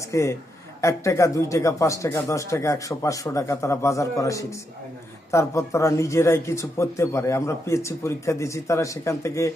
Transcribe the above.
আজকে 1 টাকা, 2 টাকা, 5 টাকা, 10 টাকা, 100, 500 টাকা তারা বাজার করা শিখছে। তারপর তারা নিজেরাই কিছু পড়তে পারে। আমরা পিএসসি পরীক্ষা দিয়েছি, তারা সেখান থেকে।